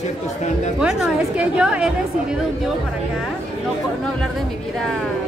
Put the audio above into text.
Cierto estándar. Bueno, es que yo he decidido un tiempo para acá no hablar de mi vida.